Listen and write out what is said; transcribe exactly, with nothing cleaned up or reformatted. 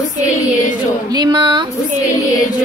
उसके लिए जो, लिमा उसके लिए जो।